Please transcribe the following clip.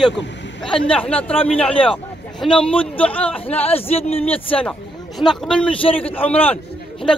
ديالكم بان حنا ترامينا عليها، حنا منذ حنا أزيد من 100 سنة، حنا قبل من شركة عمران. حنا.